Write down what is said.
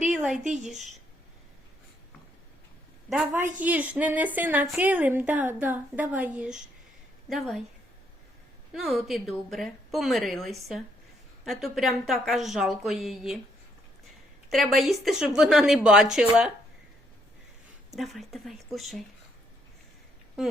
Гріла, йди їж. Давай їж, не неси на килим, да, давай їж. Давай. Ну, от і добре, помирилися. А то прям так аж жалко її. Треба їсти, щоб вона не бачила. Давай, давай, кушай.